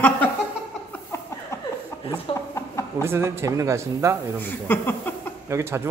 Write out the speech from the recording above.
우리 선생님 재밌는 거 하신다? 이러면서 여기 자주.